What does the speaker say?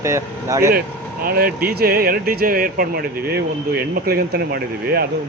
ನಾಳೆ? ಇದೆ. ನಾಳೆ DJ, ಎರಡು DJ ಏರ್ಪಾಡು ಮಾಡಿದ್ದೀವಿ. ಒಂದು ಹೆಣ್ಮಕ್ಳಿಗಂತಲೇ ಮಾಡಿದ್ದೀವಿ ಅದು.